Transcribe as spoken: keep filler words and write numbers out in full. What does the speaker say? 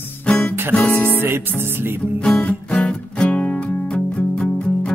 Kann aus sich selbst das Leben nie.